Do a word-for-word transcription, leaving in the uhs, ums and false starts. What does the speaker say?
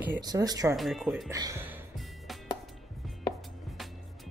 So let's try it real quick.